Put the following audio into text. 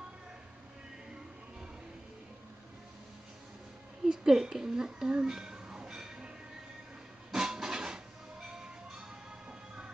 He's good at getting that down.